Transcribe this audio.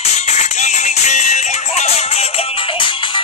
जम के रखना कदम।